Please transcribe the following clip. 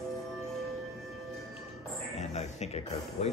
And I think I cut it way